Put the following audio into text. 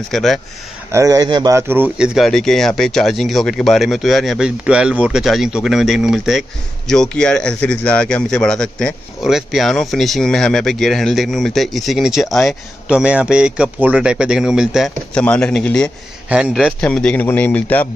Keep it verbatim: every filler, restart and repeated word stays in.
कर रहा है। अगर गाइस मैं बात करूँ इस गाड़ी के यहाँ पे चार्जिंग सॉकेट के बारे में, तो यार यहाँ पे ट्वेल्व वोल्ट का चार्जिंग सॉकेट हमें देखने को मिलता है, जो कि यार एसेसरीज लगा के हम इसे बढ़ा सकते हैं। और guys piano finishing में हमें यहाँ पे गियर हैंडल देखने को मिलता है। इसी के नीचे आए तो हमें यहाँ पे एक cup holder type का देखने को मिलता है सामान रखने के लिए। हैंड रेस्ट हमें देखने को नहीं मिलता।